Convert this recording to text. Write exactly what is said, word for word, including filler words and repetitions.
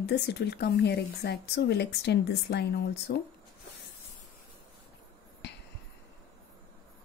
This it will come here exact. So we'll extend this line also.